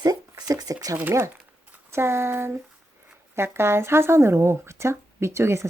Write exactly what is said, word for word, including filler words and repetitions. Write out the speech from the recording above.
쓱 쓱쓱 접으면 짠! 약간 사선으로, 그쵸? 위쪽에서.